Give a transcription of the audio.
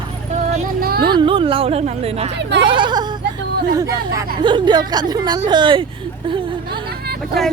เออนั่นนะ รุ่นเราทั้งนั้นเลยเนาะ ใช่ไหมแล้วดูแบบน่ารักอะ รุ่นเดียวกันทั้งนั้นเลย ไม่ใช่